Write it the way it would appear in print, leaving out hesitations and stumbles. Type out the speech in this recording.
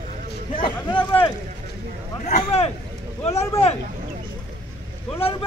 15 रुपये, 15 रुपये, 16 रुपये, 16 रुपये.